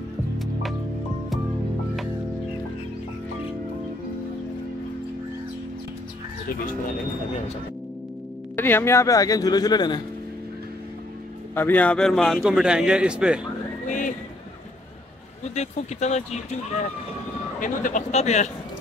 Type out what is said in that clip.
मुझे बीच में लें, जी हम यहाँ पे आ गए झूले झूले लेने। अभी यहाँ पे अरमान को बिठाएंगे इस पे। वो देखो कितना अजीब झूला है, इन्हों ते वक्ता पिया।